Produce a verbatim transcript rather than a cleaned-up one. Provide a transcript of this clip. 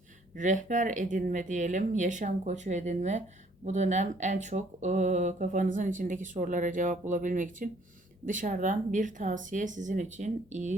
Rehber edinme diyelim, yaşam koçu edinme. Bu dönem en çok e, kafanızın içindeki sorulara cevap bulabilmek için dışarıdan bir tavsiye sizin için iyi.